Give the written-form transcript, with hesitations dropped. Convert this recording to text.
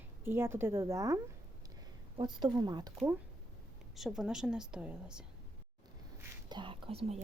І я туди додам оцтову матку, щоб воно ще настоїлося. Так, ось моя.